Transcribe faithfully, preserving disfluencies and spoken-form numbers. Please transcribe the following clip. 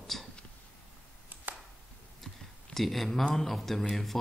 The amount of the rainfall.